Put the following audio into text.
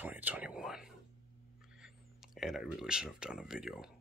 2021. And I really should have done a video.